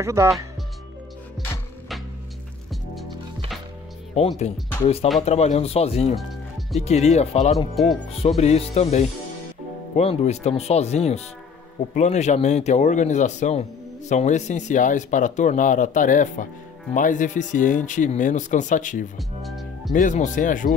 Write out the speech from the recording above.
Ajudar. Ontem eu estava trabalhando sozinho e queria falar um pouco sobre isso também. Quando estamos sozinhos, o planejamento e a organização são essenciais para tornar a tarefa mais eficiente e menos cansativa. Mesmo sem ajuda,